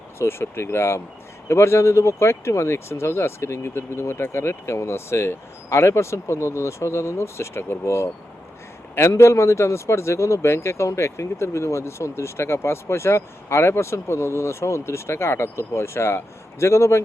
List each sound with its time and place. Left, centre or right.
0.2 s speech: left